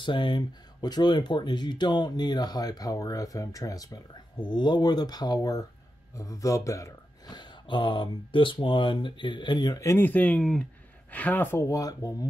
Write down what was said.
Same. What's really important is you don't need a high power FM transmitter. Lower the power, the better. This one, and you know, anything half a watt will